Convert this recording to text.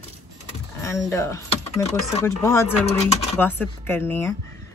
And मेरे को उससे कुछ बहुत ज़रूरी गॉसिप करनी है।